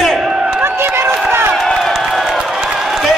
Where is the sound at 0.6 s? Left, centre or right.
Right.